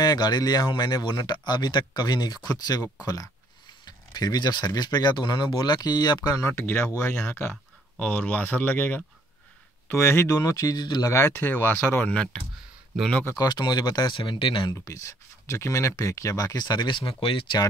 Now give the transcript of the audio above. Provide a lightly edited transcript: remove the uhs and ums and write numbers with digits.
मैं गाड़ी लिया हूँ, मैंने वो नट अभी तक कभी नहीं खुद से खोला। फिर भी जब सर्विस पे गया तो उन्होंने बोला कि ये आपका नट गिरा हुआ है यहाँ का और वाशर लगेगा। तो यही दोनों चीज़ लगाए थे, वाशर और नट, दोनों का कॉस्ट मुझे बताया 79 रुपीज़, जो कि मैंने पे किया। बाकी सर्विस में कोई चार्ज।